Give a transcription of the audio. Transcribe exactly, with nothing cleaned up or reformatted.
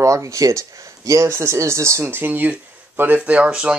Rocket Kit. Yes, this is discontinued, but if they are selling